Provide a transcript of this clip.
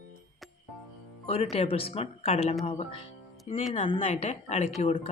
1 table spoon കടലമാവ്. ഇനി നന്നായിട്ട് ഇളക്കി കൊടുക്കാം.